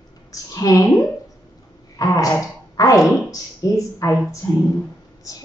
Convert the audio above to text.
10 add 8 is 18.